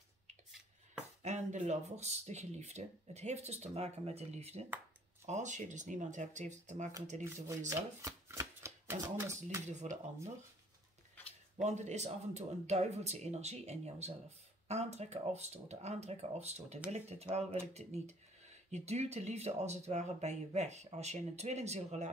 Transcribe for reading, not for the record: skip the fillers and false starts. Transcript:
En de Lovers, de geliefde. Het heeft dus te maken met de liefde. Als je dus niemand hebt, heeft het te maken met de liefde voor jezelf. En anders de liefde voor de ander. Want het is af en toe een duivelse energie in jouzelf. Aantrekken, afstoten, aantrekken, afstoten. Wil ik dit wel, wil ik dit niet? Je duwt de liefde als het ware bij je weg. Als je in een tweelingzielrelatie